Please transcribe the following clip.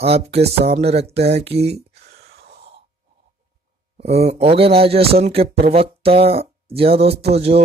आपके सामने रखते हैं कि ऑर्गेनाइजेशन के प्रवक्ता, जी हाँ दोस्तों, जो।